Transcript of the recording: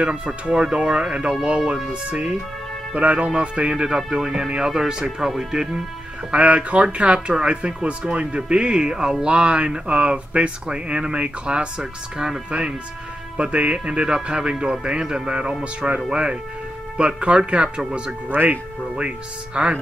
Them for Toradora and A Lull in the Sea, but I don't know if they ended up doing any others. They probably didn't. Cardcaptor, I think, was going to be a line of basically anime classics kind of things, but they ended up having to abandon that almost right away. But Cardcaptor was a great release. I